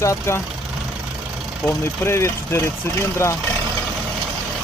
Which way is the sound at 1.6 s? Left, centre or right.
Left.